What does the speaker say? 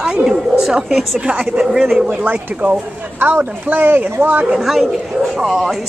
I do. So he's a guy that really would like to go out and play and walk and hike. Oh, he's